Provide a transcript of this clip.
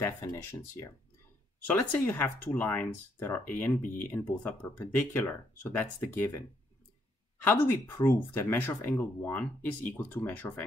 definitions here. So let's say you have two lines that are A and B and both are perpendicular. So that's the given. How do we prove that measure of angle 1 is equal to measure of